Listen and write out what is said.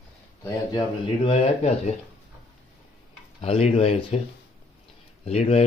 તો અહીંયા જે આપણે લીડ વાયર આપ્યા છે, આ લીડ વાયર છે. Lead wire.